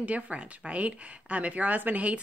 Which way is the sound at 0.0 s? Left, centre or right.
Right.